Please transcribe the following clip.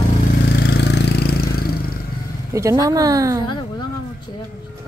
Yuav cov no mas.